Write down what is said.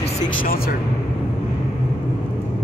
To seek shelter.